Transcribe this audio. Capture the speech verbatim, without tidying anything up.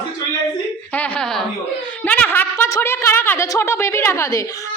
চলে আসি। হ্যাঁ হ্যাঁ হ্যাঁ না না, হাত পা ছড়িয়ে কারা কাঁদে? ছোট বেবিরা কাঁদে।